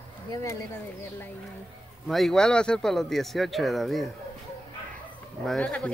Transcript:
Yo me alegro de verla ahí. No, igual va a ser para los 18 de David. Va a haber.